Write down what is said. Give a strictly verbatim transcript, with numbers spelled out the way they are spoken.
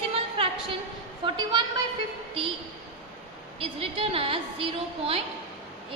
Decimal fraction forty-one by fifty is written as zero point.